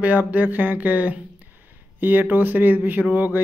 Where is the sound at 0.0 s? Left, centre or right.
Right.